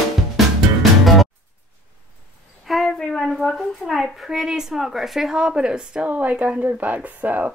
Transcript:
Hi everyone, welcome to my pretty small grocery haul, but it was still like $100, so.